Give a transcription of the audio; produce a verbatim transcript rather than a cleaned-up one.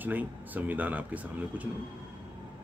नहीं, संविधान आपके सामने कुछ नहीं।